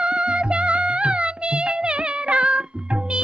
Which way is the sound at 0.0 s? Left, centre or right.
Right.